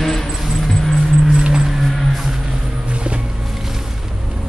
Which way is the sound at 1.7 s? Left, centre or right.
Centre.